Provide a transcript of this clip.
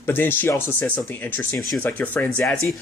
But then she also said something interesting. She was like, your friend Zazie?